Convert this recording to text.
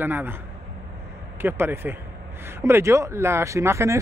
La nada. ¿Qué os parece? Hombre, yo las imágenes